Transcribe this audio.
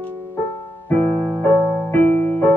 (no speech)